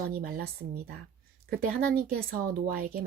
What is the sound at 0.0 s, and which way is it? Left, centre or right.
Speech, right.